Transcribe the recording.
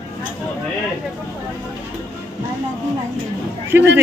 ꯁꯤ ꯐꯖꯩ꯫